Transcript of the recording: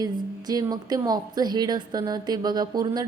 जे मग ते मॉपचं हेड असतं ना, ते बघा पूर्ण.